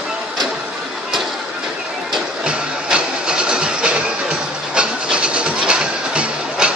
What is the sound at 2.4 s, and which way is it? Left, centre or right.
Vehicle, centre.